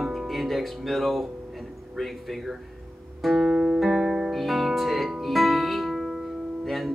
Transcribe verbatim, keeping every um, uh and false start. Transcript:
Index, middle, and ring finger. E to E, then.